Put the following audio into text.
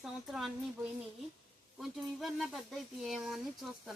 సంవత్సరం అన్నీ పోయినాయి. కొంచెం ఇవన్నా పెద్ద అయితే ఏమో అని చూస్తాను.